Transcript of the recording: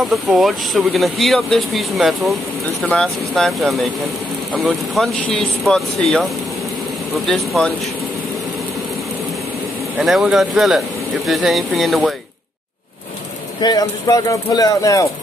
The forge, so we're going to heat up this piece of metal, this Damascus knife that I'm making. I'm going to punch these spots here with this punch, and then we're going to drill it if there's anything in the way. Okay, I'm just about going to pull it out now.